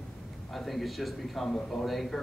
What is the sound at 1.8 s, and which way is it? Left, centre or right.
Speech, centre.